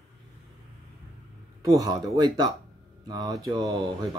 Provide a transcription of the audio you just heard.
不好的味道，然后就会把。